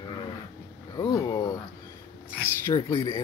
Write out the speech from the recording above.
Oh, strictly to